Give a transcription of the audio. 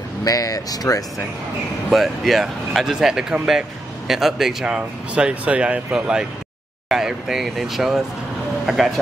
Mad stressing. But yeah, I just had to come back and update y'all. So y'all felt like I got everything and didn't show us. I got y'all.